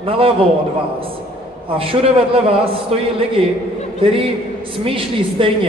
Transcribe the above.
Nalevo od vás. A všude vedle vás stojí lidi, kteří smýšlí stejně.